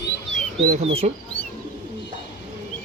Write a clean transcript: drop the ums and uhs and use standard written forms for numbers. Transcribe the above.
এই দেখেন দর্শক।